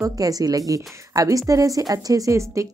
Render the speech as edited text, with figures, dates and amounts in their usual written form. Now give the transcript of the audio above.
कैसी लगी। अब इस तरह से अच्छे से स्टिक।